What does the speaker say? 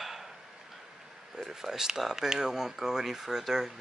But if I stop it, it won't go any further.